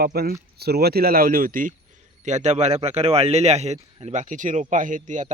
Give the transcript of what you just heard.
आपण सुरुवातीला लावली होती ती आता बऱ्या प्रकारे वाढलेली आहेत आणि बाकीची रोपं आहेत ती आता.